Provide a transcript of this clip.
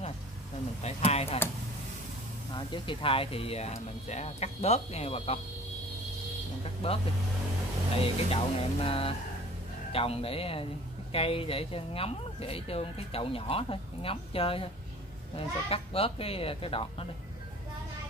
Rồi nên mình phải thay thôi. Trước khi thay thì mình sẽ cắt bớt nha bà con, mình cắt bớt đi. Tại vì cái chậu này em trồng để cái cây để cho ngắm, để cho cái chậu nhỏ thôi, ngắm chơi thôi, nên sẽ cắt bớt cái đọt nó đi.